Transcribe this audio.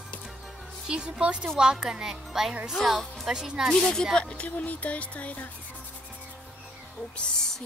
She's supposed to walk on it by herself, but she's not Mira qué bonita esta era. Ups.